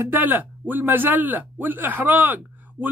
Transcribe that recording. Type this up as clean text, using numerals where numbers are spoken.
البهدلة والمذلة والإحراج.